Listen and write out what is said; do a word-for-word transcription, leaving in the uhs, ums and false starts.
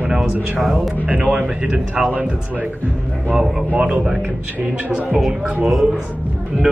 When I was a child. I know I'm a hidden talent. It's like, wow, a model that can change his own clothes. No.